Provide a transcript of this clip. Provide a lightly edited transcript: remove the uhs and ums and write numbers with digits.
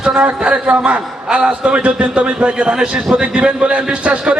নায়ক তারেক রহমান আলহাজ তমিজউদ্দিন তমিজ ভাইকে ধানের শীষ প্রতীক দিবেন বলে আমি বিশ্বাস করি।